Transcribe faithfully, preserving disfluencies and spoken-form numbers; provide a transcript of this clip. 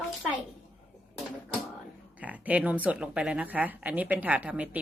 ต้องใส่ ลงไปก่อน ค่ะ เทนมสดลงไปเลยนะคะ อันนี้เป็นถาดทำไอติม